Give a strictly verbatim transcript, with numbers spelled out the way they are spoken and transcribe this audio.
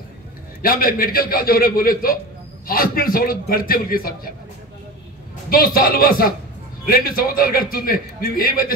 यहाँ पे medical college हो रहे बोले तो హాస్పిటల్ సౌలత్ बढ़ते बोल के सब. दो साल हुआ సార్, రెండు సంవత్సరాలు గడుస్తుంది. నువ్వు ఏమైతే.